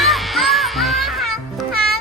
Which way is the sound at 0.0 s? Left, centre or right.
Centre.